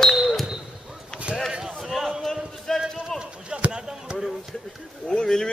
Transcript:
Evet, sloganlarını düzelt çabuk. Hocam nereden vuruyor? Oğlum elimi.